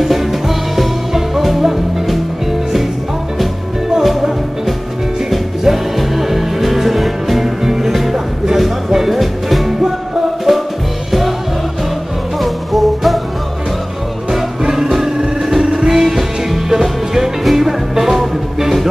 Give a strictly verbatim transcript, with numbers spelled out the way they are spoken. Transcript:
She's all around. She's all around. She's all around. Ihr seid dran, Freunde. Whoa, oh, oh, oh, oh, oh. She loves girl, he ran along.